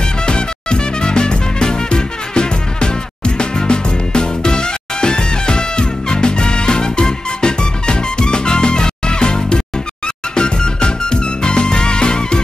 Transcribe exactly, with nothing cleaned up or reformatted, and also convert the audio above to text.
(no speech)